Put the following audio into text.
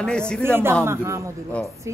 සිරිධම්ම හාමුදුරුවෝ. ඔව්.